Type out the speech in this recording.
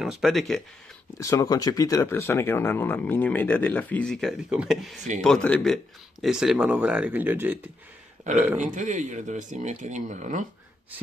Spade che sono concepite da persone che non hanno una minima idea della fisica e di come potrebbe essere manovrare quegli oggetti. Allora, in teoria gliele dovresti mettere in mano.